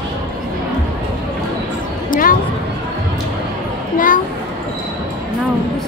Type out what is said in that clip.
No. No. No.